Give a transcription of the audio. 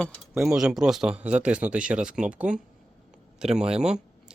Ми можемо просто затиснути ще раз кнопку. Тримаємо.